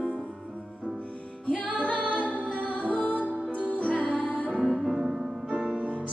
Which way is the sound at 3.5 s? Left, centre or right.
Right.